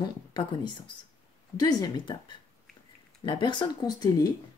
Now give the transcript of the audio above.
Pas connaissance. Deuxième étape. La personne constellée